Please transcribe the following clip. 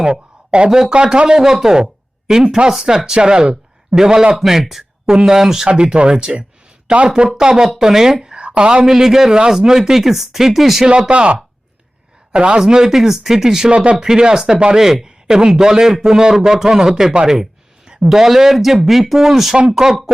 অবকাঠামোগত infrastructural development উন্নয়ন সাধিত হয়েছে। তার প্রত্যাবর্তনে আওয়ামী লীগের রাজনৈতিক স্থিতিশীলতা ফিরে আসতে পারে এবং দলের পুনর্গঠন হতে পারে। দলের যে বিপুল সংখ্যক।